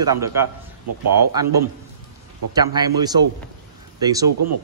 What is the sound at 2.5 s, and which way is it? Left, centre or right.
Speech, centre.